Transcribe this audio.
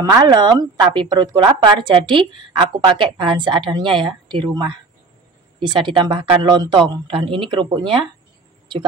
Malam tapi perutku lapar, jadi aku pakai bahan seadanya ya di rumah. Bisa ditambahkan lontong, dan ini kerupuknya juga.